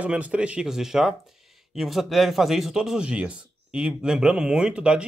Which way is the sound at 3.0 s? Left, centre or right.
Right.